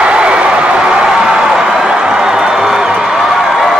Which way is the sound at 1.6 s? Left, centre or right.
Right.